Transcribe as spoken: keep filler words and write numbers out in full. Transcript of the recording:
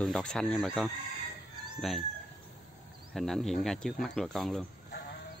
Vườn đọt xanh nha bà con. Đây, hình ảnh hiện ra trước mắt bà con luôn.